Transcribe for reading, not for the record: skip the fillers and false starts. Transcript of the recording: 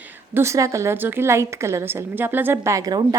दुसरा कलर जो की लाईट कलर असेल, म्हणजे आपला जर बॅकग्राऊंड.